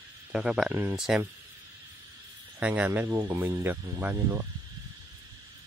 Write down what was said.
Cho các bạn xem 2.000 mét vuông của mình được bao nhiêu lúa.